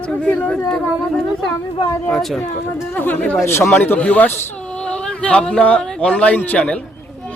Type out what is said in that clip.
ছিল স্যার, আমাদেরও স্বামী বাইরে আছে, আমাদের। সম্মানিত ভিউয়ার্স, ভাবনা অনলাইন চ্যানেল।